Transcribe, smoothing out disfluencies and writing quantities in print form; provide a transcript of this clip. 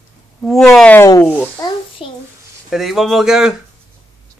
Whoa! Bouncing. Ready, one more go.